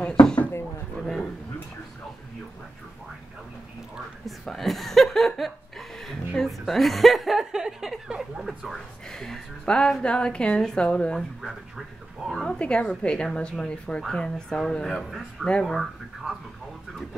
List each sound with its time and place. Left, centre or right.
0.9 s a sound: centre
4.5 s speech: centre
8.7 s speech: centre
11.1 s speech: centre
12.4 s speech: centre